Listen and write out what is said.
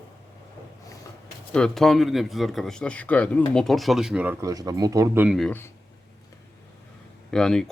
Evet, tamirini yapacağız arkadaşlar. Şikayetimiz motor çalışmıyor arkadaşlar. Motor dönmüyor. Yani.